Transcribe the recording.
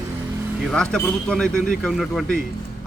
ఈ రాష్ట్ర ప్రభుత్వాన్ని అయితే ఇక్కడ ఉన్నటువంటి.